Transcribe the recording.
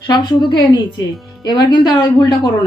সব শুধু খেয়ে নিয়েছে। এবার কিন্তু আর ওই ভুলটা করো না।